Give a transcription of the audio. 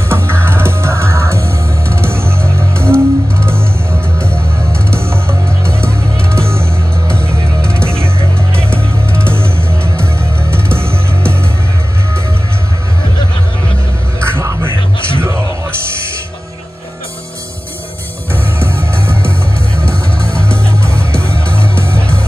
仮面女子。